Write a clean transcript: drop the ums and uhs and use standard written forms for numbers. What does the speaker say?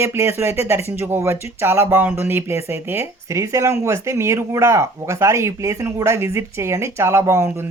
Place లో అయితే దర్శించుకోవచ్చు. చాలా బాగుంటుంది ఈ ప్లేస్ అయితే. శ్రీశైలంకు వస్తే మీరు కూడా ఒకసారి ఈ ప్లేస్ ను కూడా విజిట్ చేయండి, చాలా బాగుంటుంది.